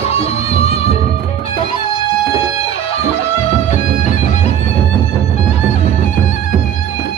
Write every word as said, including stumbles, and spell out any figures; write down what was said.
(no speech)